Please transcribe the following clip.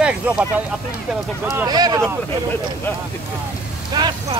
Zobacz, a ty teraz jak będzie. Zaszła!